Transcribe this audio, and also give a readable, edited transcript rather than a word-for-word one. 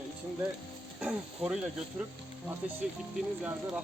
İçinde koruyla götürüp ateşi gittiğiniz yerde.